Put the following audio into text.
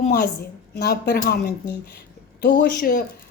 Бумазі, на пергаментній. Того, що.